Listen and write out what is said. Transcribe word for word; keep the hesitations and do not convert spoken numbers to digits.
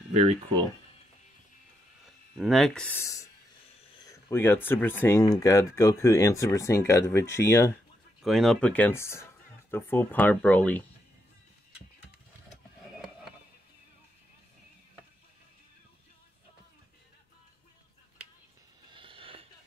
Very cool. Next, we got Super Saiyan God Goku and Super Saiyan God Vegeta going up against the full power Broly.